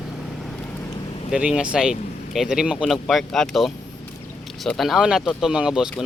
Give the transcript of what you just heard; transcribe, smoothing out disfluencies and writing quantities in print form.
Diri nga side kay diri man ko nagpark ato. So tan-aw nato to, mga boss, kung.